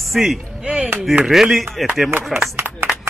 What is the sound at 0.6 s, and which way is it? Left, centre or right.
Speech, right.